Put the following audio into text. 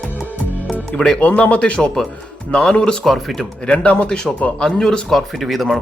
ഇവിടെ ഒന്നാമത്തെ shop 400 square ഫീറ്റും രണ്ടാമത്തെ shop 500 square feet വീതമാണ്.